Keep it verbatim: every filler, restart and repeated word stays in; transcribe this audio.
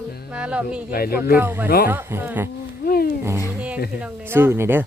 มารอบนี้เฮงกว่าเก่าบัดนี้เนาะเออมีแฮงพี่น้องเลยเนาะ ซื้อในเด้อ